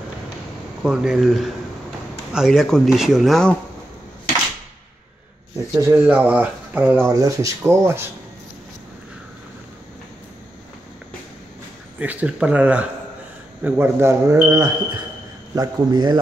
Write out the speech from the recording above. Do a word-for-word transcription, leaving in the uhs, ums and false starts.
Con el aire acondicionado. Este es el lava, para lavar las escobas. Este es para la, guardar la, la comida de la